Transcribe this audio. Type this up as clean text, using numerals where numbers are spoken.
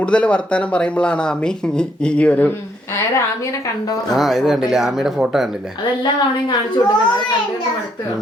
കൂടുതൽ വർത്താനം പറയുമ്പോഴാണ് ആമി ഈ ഒരു ആമിനെ കണ്ടോ? ആ, ഇത് കണ്ടില്ലേ, ആമിയുടെ ഫോട്ടോ കണ്ടില്ലേ? അതെല്ലാം തവണയും കാണിച്ചു കൊടുക്കണം. അത് കണ്ടു കണ്ട് മടുത്ത്.